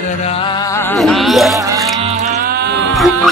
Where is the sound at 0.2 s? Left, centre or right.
Centre.